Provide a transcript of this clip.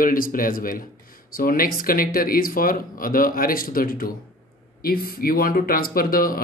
Display as well. So next connector is for the RS-232. If you want to transfer the